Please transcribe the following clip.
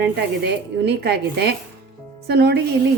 ಆಗಿದೆ, ಯುನೀಕ್ ಆಗಿದೆ. ಸೊ ನೋಡಿ, ಇಲ್ಲಿ.